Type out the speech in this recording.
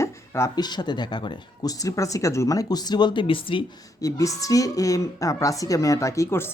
রাপির সাথে দেখা করে। কুশ্রী প্রাসিকা জুই মানে কুশ্রী বলতে বিশ্রী, এই বিশ্রী প্রাসিকা মেয়েটা কী করছে?